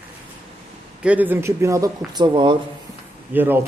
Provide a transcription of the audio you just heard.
Qeyd edim ki, binada kupça var. Yeraltı.